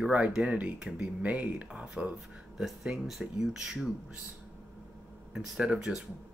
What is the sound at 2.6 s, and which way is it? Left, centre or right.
Speech, centre.